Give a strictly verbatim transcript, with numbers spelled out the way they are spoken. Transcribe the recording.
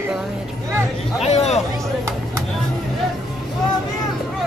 أيوه.